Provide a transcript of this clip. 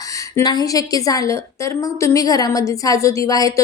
नाही शक्य झालं तर मग तुम्ही घरामध्येच हा जो दिवा आहे तो.